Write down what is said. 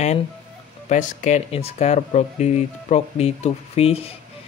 N. Pesket Inskar Prokdi Tufi.